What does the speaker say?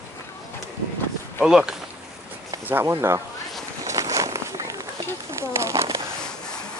Oh, look. Is that one? No.